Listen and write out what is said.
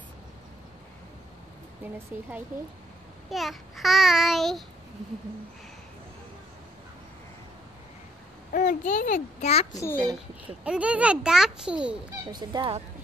You wanna say hi here? Yeah. Hi. Oh, there's a ducky. And there's a ducky. There's a duck.